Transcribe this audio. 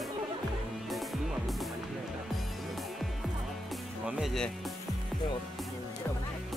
မ့ၢ်က့ၤ.